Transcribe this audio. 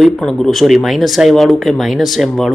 કોઈ પણ group, sorry, minus આઈ વાળું કે માઇનસ એમ વાળું.